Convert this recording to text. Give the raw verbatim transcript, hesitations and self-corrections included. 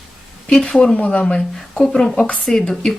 Під формулами купрум оксиду і